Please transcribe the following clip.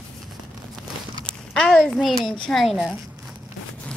I was made in China.